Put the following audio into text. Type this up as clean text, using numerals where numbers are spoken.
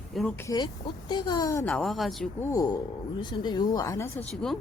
이렇게 꽃대가 나와가지고 그래서 근데 요 안에서 지금.